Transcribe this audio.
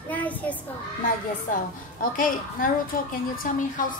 9 years old. 9 years old. Okay, Naruto, can you tell me how